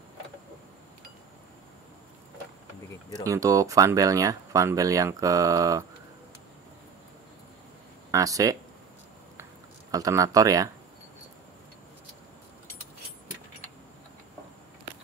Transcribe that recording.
Ini untuk fan belnya, fan belt yang ke AC alternator ya.